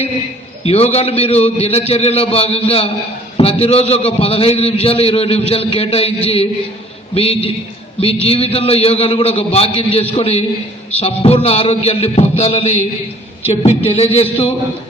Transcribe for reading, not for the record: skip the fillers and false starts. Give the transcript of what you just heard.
యోగాను మీరు దినచర్యలో భాగంగా ప్రతిరోజు ఒక 15 నిమిషాలు, 20 నిమిషాలు కేటాయించి మీ జీవితంలో యోగాను కూడా ఒక భాగ్యం చేసుకొని సంపూర్ణ ఆరోగ్యాన్ని పొందాలని చెప్పి తెలియజేస్తూ.